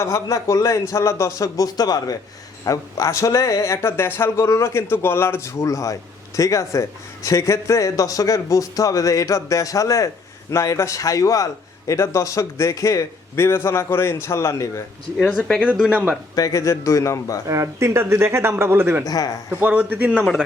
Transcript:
ভাবনা করলে ইনশাল্লাহ দর্শক বুঝতে পারবে। আসলে একটা দেশাল গরুরও কিন্তু গলার ঝুল হয়, ঠিক আছে? সেক্ষেত্রে দর্শকের বুঝতে হবে যে এটা দেশালের না এটা সাইওয়াল, এটা দর্শক দেখে বিবেচনা করে ইনশাল্লাহ নিবে। এটা হচ্ছে প্যাকেজের 2 নাম্বার। প্যাকেজের 2 নাম্বার। তিনটা দিয়ে দেখায় দামটা বলে দেবেন। হ্যাঁ। তো পরবর্তী 3 নাম্বার।